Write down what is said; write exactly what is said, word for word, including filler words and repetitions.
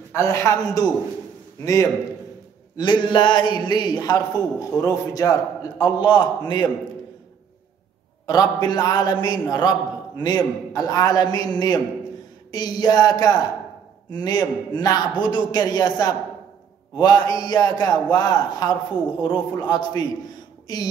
Alhamdu នាម Lillahi li harfu huruf jar Allah នាម Rabbil alamin Rabb នាម Al alamin នាម Iyyaka នាម Na'budu កិរិយាសព្ទ Wa iyyaka wa harfu huruful atfi.